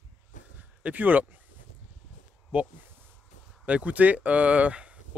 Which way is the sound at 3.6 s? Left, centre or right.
Right.